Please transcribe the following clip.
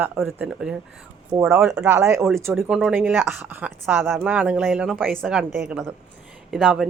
ഒരുത്തൻ ഒരു കൂടെ ഒരാളെ ഒളിച്ചോടിക്കൊണ്ടുപോകണമെങ്കിൽ സാധാരണ ആണുങ്ങളതിലാണ് പൈസ കണ്ടേക്കണത്. ഇതവൻ.